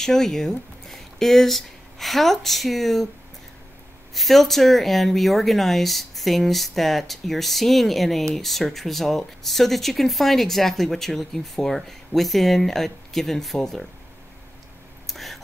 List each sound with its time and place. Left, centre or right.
0.0 s speech: centre
4.1 s speech: centre
15.0 s a sound: centre